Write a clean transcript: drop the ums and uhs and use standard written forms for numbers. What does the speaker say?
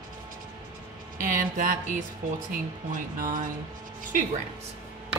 And that is 14.92 grams.